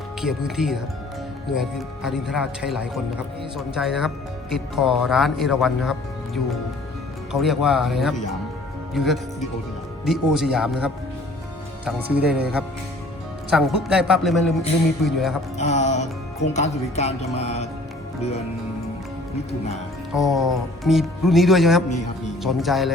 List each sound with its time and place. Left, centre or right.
0.2 s speech: centre
2.0 s speech: centre
7.4 s speech: centre
13.5 s speech: centre
15.5 s music: centre
16.5 s speech: centre
20.1 s speech: centre